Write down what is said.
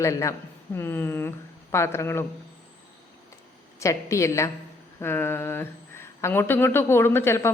എല്ലാം പാത്രങ്ങളും ചട്ടിയെല്ലാം അങ്ങോട്ടും ഇങ്ങോട്ടും കൂടുമ്പോൾ ചിലപ്പം.